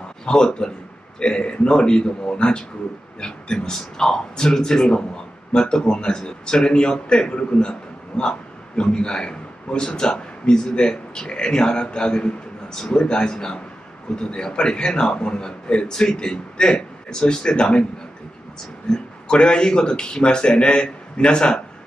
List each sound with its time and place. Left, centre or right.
0.2 s a man's voice: centre
18.9 s a man's voice: centre